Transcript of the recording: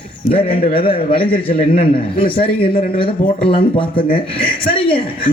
இந்த ரெண்டு விதை விளைஞ்சிருச்சுல்ல, என்னென்ன? இல்லை சரிங்க, இன்னும் ரெண்டு விதை போட்டுடலான்னு பார்த்தேங்க. சரிங்க.